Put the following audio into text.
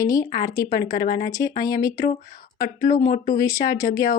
એની આરતી પણ કરવાના છે. અહીંયા મિત્રો, આટલું મોટું વિશાળ જગ્યા.